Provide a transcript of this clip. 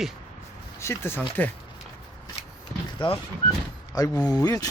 시트 상태. 그 다음, 아이고, 이건.